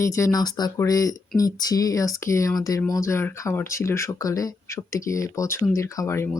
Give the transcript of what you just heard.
এই যে নাস্তা করে নিচ্ছি। আজকে আমাদের মজার খাবার ছিল সকালে, সবথেকে পছন্দের খাবারের মধ্যে।